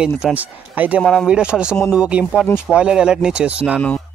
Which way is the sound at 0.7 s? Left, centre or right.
Right.